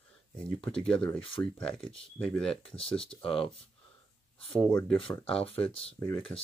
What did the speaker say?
And you put together a free package. Maybe that consists of 4 different outfits. Maybe it consists